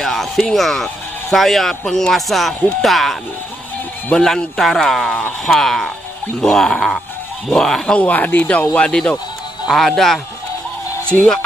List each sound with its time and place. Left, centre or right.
0.0 s speech: centre
4.1 s speech: left
4.6 s speech: centre
8.0 s speech: left
9.7 s speech: centre
11.1 s speech: left